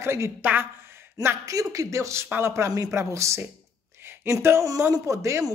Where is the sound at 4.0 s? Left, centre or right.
Right.